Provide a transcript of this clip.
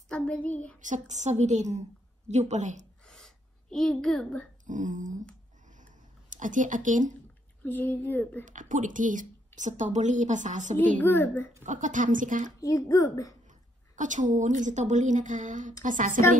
สตรอเบอรี่ สวีเดน ยุบอะไร Jordgubb. อาทิ again Jordgubb. พูดอีกทีสตรอเบอรี่ภาษาสวีเดน Jordgubb. ก็ทำสิคะ Jordgubb. ก็โชว์นี่สตรอเบอรี่นะคะ ภาษาสวีเดน